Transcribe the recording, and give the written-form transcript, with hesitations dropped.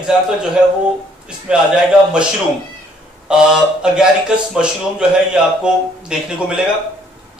Example जो है वो इसमें आ जाएगा mushroom, Agaricus mushroom जो है ये आपको देखने को मिलेगा।